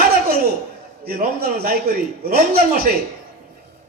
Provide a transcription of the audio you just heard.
করবো যে রমজান যাই করি, রমজান মাসে।